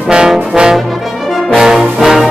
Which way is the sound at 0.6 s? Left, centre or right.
Right.